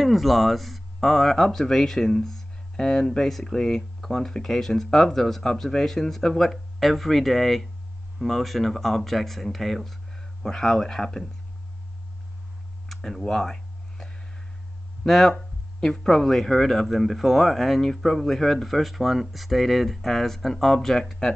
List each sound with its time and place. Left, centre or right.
0.0 s speech: centre
12.8 s a sound: centre
15.0 s speech: centre